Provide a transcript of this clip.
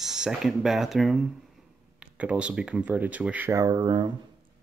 Second bathroom could also be converted to a shower room.